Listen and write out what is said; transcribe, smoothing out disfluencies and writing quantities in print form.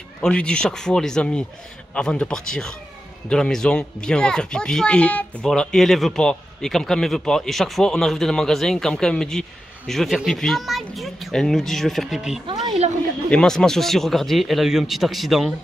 On lui dit chaque fois, les amis, avant de partir de la maison, viens, on va faire pipi. Et voilà, et elle ne veut pas. Et Kamkam ne veut pas. Et chaque fois, on arrive dans le magasin, Kamkam me dit, je veux faire pipi. Elle nous dit, je veux faire pipi. Et Mas Mas aussi, regardez, elle a eu un petit accident.